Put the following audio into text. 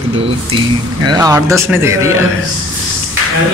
2, 3, 8, 10 ने दे दिया।